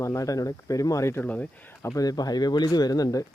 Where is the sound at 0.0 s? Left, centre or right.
Left.